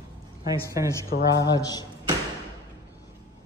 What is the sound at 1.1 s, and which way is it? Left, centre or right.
Speech, left.